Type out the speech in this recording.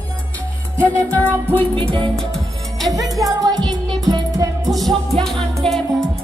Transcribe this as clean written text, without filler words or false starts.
Tell them no ramp with me then. Every girl we independent, push up your hand them.